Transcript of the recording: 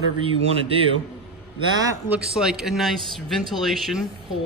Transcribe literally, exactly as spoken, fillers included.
Whatever you want to do. That looks like a nice ventilation hole.